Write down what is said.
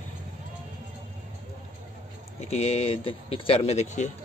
एक ये पिक्चर में देखिए।